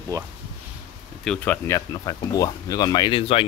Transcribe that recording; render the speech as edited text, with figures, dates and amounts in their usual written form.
Buồng. Tiêu chuẩn Nhật nó phải có buồng. Nhưng còn máy liên doanh.